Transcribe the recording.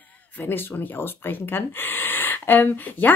Wenn ich es schon nicht aussprechen kann. Ja,